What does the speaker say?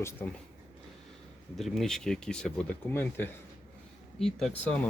Щось там, дрібнички якісь або документи. І так само.